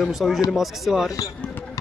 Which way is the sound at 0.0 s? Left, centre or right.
Centre.